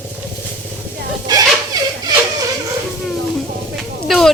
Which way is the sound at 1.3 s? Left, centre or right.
Right.